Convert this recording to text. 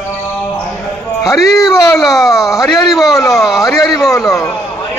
Hari ବୋଲ, ହରି ହରି ବୋଲ, ହରି ହରି ବୋଲ।